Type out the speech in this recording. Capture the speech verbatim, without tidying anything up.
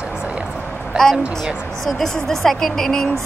So yes, about And seventeen years. So this is the second innings.